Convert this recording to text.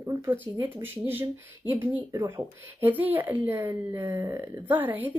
والبروتينات باش ينجم يبني روحه. هذه الظاهرة هذه.